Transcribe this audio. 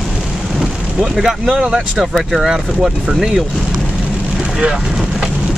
Wouldn't have got none of that stuff right there out if it wasn't for Neil. Yeah.